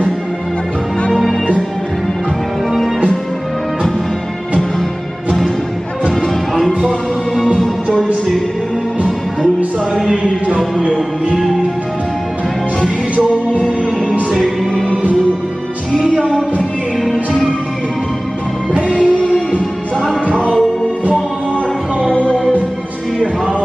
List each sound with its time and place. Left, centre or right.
17.1 s music: centre
18.9 s music: left
22.1 s music: left